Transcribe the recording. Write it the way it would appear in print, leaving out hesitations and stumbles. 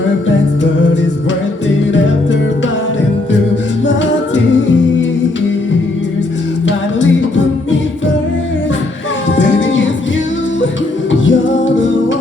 Perfect, but it's worth it after fighting through my tears. Finally put me first. Baby, it's you. You're the